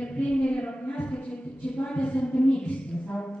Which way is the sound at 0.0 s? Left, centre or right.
Left.